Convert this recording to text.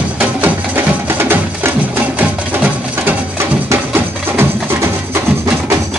(no speech)